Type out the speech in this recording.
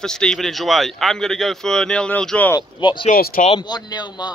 For Stevenage away. I'm going to go for a 0-0 draw. What's yours, Tom? 1-0 March.